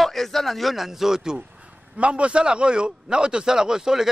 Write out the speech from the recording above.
Eza na yo na nzoto, mambo osalaka oyo na oyo tosalaka oyo. So.